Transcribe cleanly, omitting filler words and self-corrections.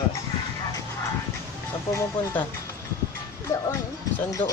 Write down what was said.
Saan pumupunta? Doon. Saan doon?